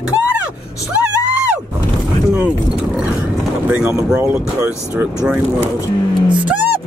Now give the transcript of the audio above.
Corner! Slow down! Oh, God. Being on the roller coaster at Dreamworld. Stop!